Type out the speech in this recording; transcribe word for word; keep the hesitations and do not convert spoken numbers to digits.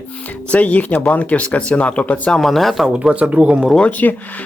Це їхня банківська ціна. Тобто ця монета у двадцять другому році.